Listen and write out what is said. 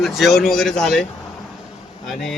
जेवण वगैरे झालंय आणि.